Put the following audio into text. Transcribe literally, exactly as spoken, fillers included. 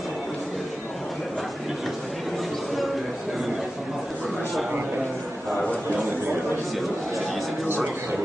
Is it easy to work?